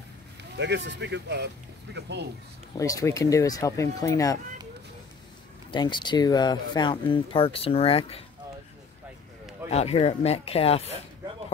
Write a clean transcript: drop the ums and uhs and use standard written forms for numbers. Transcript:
I guess the speaker poles. Least we can do is help him clean up. Thanks to Fountain Parks and Rec out here at Metcalf.